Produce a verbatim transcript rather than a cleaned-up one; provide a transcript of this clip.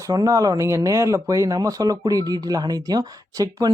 சொன்னாலும் நீங்கள் நேரில் போய் நம்ம சொல்லக்கூடிய டீட்டெயில் அனைத்தையும் செக் பண்ணி.